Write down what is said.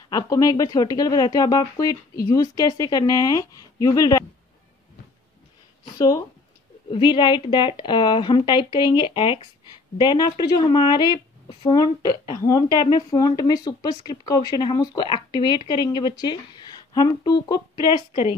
आपको मैं एक बार थ्योरेटिकल बताती हूँ। अब आपको ये यूज़ कैसे करना है। You will so we write that, हम टाइप करेंगे x, then after जो हमारे font home tab में फॉन्ट में सुपरस्क्रिप्ट का ऑप्शन है हम उसको एक्टिवेट करेंगे बच्चे, हम 2 को प्रेस करेंगे।